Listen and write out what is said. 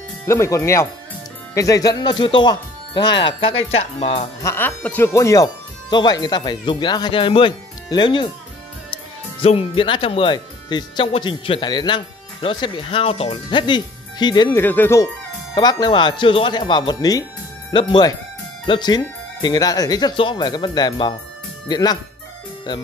Lớp mình còn nghèo, cái dây dẫn nó chưa to, thứ hai là các cái trạm mà hạ áp nó chưa có nhiều, do vậy người ta phải dùng điện áp 220. Nếu như dùng điện áp 110 thì trong quá trình truyền tải điện năng nó sẽ bị hao tổn hết đi khi đến người tiêu thụ. Các bác nếu mà chưa rõ sẽ vào vật lý lớp 10, lớp 9 thì người ta đã giải thích rất rõ về cái vấn đề mà điện năng.